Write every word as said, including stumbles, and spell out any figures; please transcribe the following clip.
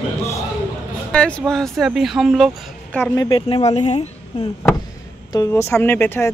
Guys वहाँ से अभी हम लोग कार में बैठने वाले हैं। तो वो सामने बैठा है।